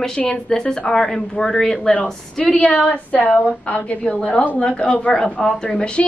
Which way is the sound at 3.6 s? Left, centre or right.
Left.